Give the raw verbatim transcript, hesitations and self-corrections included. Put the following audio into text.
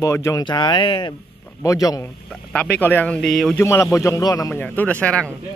Bojong Cae, Bojong. Tapi kalau yang di ujung malah Bojong doang namanya. Itu udah Serang.